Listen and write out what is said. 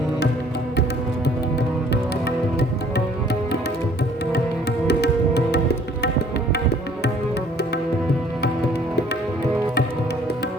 (no speech)